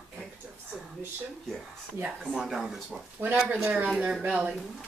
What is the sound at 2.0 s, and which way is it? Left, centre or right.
Speech, right.